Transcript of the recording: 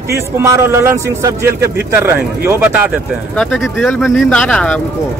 नीतीश कुमार और ललन सिंह सब जेल के भीतर रहेंगे, यो बता देते हैं। कहते कि जेल में नींद आ रहा है उनको।